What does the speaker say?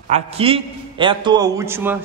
Aqui é a tua última.